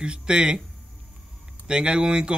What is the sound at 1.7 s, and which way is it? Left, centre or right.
Speech, right.